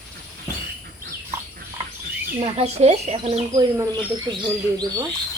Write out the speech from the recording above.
মাখা শেষ, এখন আমি পরিমাণ মতো একটু ঝোল দিয়ে দেবো।